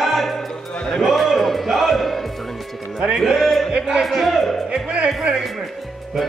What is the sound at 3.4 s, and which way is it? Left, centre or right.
Speech, centre.